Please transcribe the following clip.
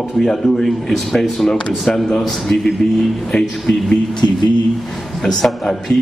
What we are doing is based on open standards, DVB, HbbTV, SatIP.